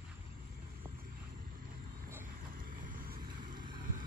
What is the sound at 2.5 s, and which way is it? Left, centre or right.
Vehicle, right.